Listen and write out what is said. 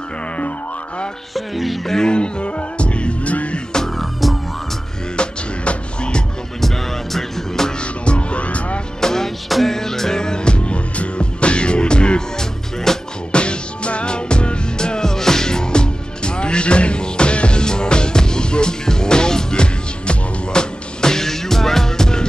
Down. Screw you. EV. See you coming down, baby. Bring it on, baby. I can't stand it. Feel this. My cup It's my window. DD. What's up, King? All the days of my life. Me and you, baby.